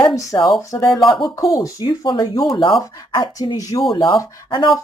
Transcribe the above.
Themselves. So they're like, well, of course, you follow your love, acting is your love, and I'll